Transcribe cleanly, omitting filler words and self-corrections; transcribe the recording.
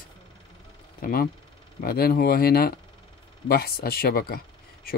تمام. بعدين هو هنا بحث الشبكة. شوف.